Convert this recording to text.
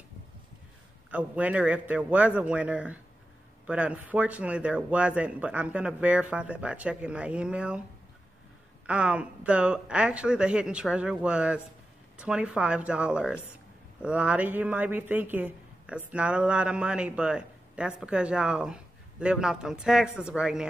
A winner if there was a winner, but unfortunately there wasn't. But I'm going to verify that by checking my email. Actually the hidden treasure was $25. A lot of you might be thinking that's not a lot of money, but that's because y'all living off them taxes right now.